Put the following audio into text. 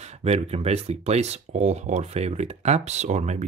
where we can basically place all our favorite apps or maybe